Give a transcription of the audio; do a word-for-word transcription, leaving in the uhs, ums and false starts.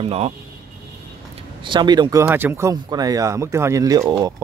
Nó trang bị động cơ hai chấm không, con này à, mức tiêu hao nhiên liệu.